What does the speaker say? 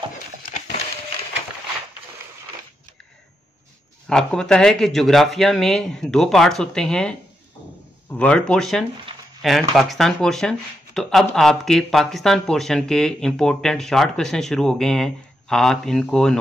आपको पता है कि ज्योग्राफिया में दो पार्ट्स होते हैं, world portion and Pakistan portion. तो अब आपके पाकिस्तान पोर्शन के important short question शुरू हो गए हैं, आप इनको।